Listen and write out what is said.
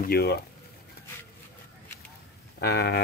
Dừa.